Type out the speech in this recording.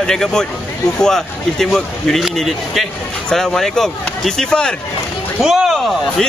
Dragon Boat, ukhuwah, in teamwork, you really need it. Okay. Assalamualaikum. Istighfar. Wah.